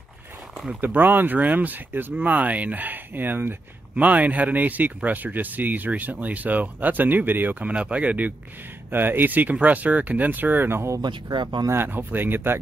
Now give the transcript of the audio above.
With the bronze rims is mine, and mine had an AC compressor just seized recently, so that's a new video coming up. I got to do AC compressor, condenser, and a whole bunch of crap on that. Hopefully I can get that.